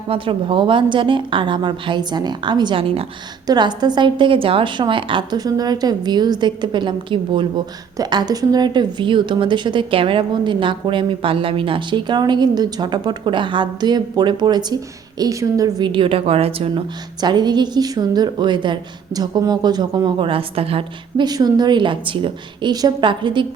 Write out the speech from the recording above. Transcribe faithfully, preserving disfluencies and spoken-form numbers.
একমাত্র ভগবান জানে আর আমার ভাই জানে, আমি জানি না। তো রাস্তার সাইড থেকে যাওয়ার সময় এত সুন্দর একটা ভিউজ দেখতে পেলাম, কি বলবো। তো এত সুন্দর একটা ভিউ তোমাদের সাথে ক্যামেরা বন্দি না করে আমি পারলামই না। সেই কারণে কিন্তু ঝটাপট করে হাত ধুয়ে পড়ে পড়েছি এই সুন্দর ভিডিওটা করার জন্য। চারিদিকে কি সুন্দর ওয়েদার, ঝকমকো ঝকমকো রাস্তাঘাট, বেশ সুন্দরই লাগছিল। এইসব প্রাকৃতিক।